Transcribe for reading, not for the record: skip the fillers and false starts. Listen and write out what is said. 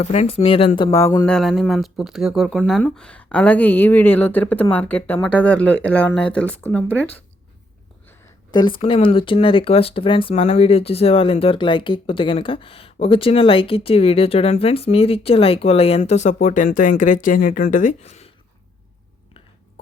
Friends, మీరంతా బాగుండాలని మనస్ఫూర్తిగా కోరుకుంటున్నాను. అలాగే ఈ వీడియోలో తిరుపతి మార్కెట్ టమాటా ధరలు ఎలా ఉన్నాయో తెలుసుకుందాం ఫ్రెండ్స్. తెలుసుకునే ముందు చిన్న రిక్వెస్ట్ ఫ్రెండ్స్, మన వీడియో చూసే వాళ్ళు ఇంతవరకు లైక్ ఇవ్వకపోతే కనుక ఒక చిన్న లైక్ ఇచ్చి వీడియో చూడండి ఫ్రెండ్స్. మీరు ఇచ్చే లైక్ వల్ల ఎంతో సపోర్ట్, ఎంతో ఎంకరేజ్ చేసినట్టు ఉంటుంది.